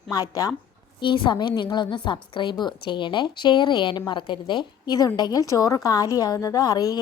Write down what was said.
മാറ്റാം. ഈ സമയം നിങ്ങളൊന്ന് സബ്സ്ക്രൈബ് ചെയ്യണേ, ഷെയർ ചെയ്യാനും മറക്കരുതേ. ഇതുണ്ടെങ്കിൽ ചോറ് കാലിയാകുന്നത് അറിയുക.